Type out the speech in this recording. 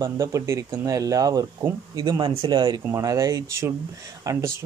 ബന്ധപ്പെട്ടിരിക്കുന്ന എല്ലാവർക്കും ഇത് മനസ്സിലായിരിക്കുമാണ്. അതായത് it should understood.